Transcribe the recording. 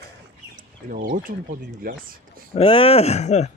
Et là, on retourne prendre une glace. Ah.